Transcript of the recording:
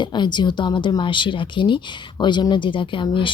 যেহেতু আমাদের মাসি রাখেনি, ওই জন্য দিদাকে আমি।